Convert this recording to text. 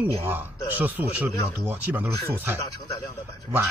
午啊，吃素吃的比较多，基本都是素菜。晚。